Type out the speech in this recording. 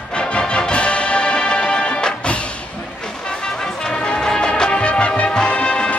(no speech)